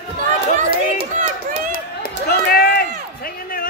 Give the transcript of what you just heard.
Come on, Kelsey! Come on, Bree! Come in! Hang in there.